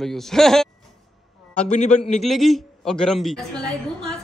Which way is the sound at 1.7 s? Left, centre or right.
Left.